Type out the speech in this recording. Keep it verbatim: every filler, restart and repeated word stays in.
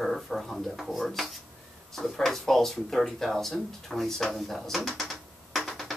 Curve for Honda Accords. So the price falls from thirty thousand to twenty-seven thousand.